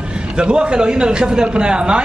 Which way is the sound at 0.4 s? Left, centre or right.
Right.